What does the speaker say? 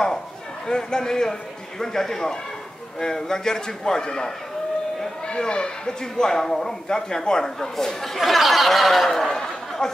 吼，咱彼个伫阮遮顶吼，有当时咧唱歌的时阵吼，彼个咧唱歌的人吼，拢毋知影听歌的人艰苦。啊。